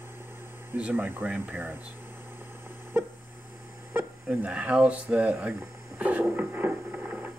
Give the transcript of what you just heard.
These are my grandparents. In the house that I...